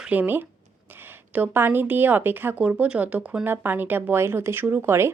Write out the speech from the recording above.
ফ্লেমে। তো পানি দিয়ে অপেক্ষা করব যতক্ষণ না পানিটা বয়েল হতে শুরু করে।